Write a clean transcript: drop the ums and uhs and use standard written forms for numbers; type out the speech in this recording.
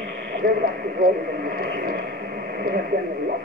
A very active role in the negotiations. They have done a lot.